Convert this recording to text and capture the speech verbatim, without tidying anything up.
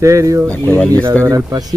La Cueva del Misterio.